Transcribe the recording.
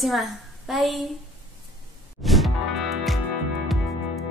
Bye.